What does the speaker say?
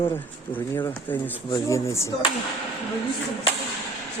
Турніру тенісу в Вінниці.